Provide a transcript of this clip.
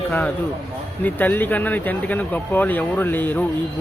కాదు. నీ తల్లి కన్నా నీ తండ్రి కన్నా గొప్ప వాళ్ళు ఎవరు లేరు ఈ.